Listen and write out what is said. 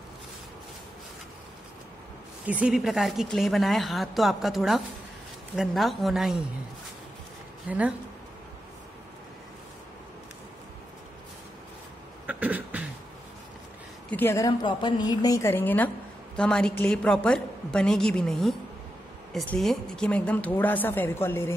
किसी भी प्रकार की क्ले बनाए, हाथ तो आपका थोड़ा गंदा होना ही है, है ना। क्योंकि अगर हम प्रॉपर नीड नहीं करेंगे ना तो हमारी क्ले प्रॉपर बनेगी भी नहीं। इसलिए देखिए मैं एकदम थोड़ा सा फेविकॉल ले रही हूँ।